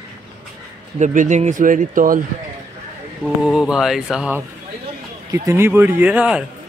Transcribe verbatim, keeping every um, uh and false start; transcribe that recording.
The building is very tall. ओ भाई साहब, कितनी बड़ी है यार।